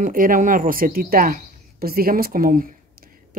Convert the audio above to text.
Era una rosetita, pues digamos como, pues